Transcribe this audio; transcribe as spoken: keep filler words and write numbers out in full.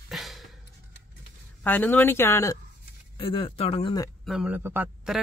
പതിനൊന്ന് മണിക്കാണ് ഇത് തുടങ്ങുന്നത്. നമ്മളിപ്പോൾ പത്തര.